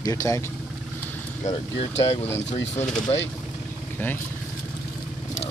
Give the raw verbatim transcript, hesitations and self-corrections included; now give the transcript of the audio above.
Gear tag. Got our gear tag within three foot of the bait. Okay. And our